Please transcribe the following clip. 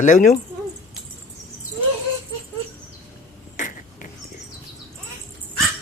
അല്ലേ കുഞ്ഞു?